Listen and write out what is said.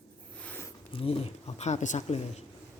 นี่เอาผ้าไปซักเลย